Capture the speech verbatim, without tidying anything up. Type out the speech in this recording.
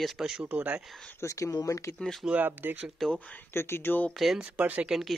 पर शूट हो रहा है। तो इसकी मूवमेंट कितनी स्लो है आप देख सकते हो, क्योंकि जो फ्रेम्स पर सेकंड की।